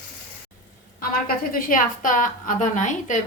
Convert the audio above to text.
আমার কাছে তো সে আস্তা আদা নাই, তাই।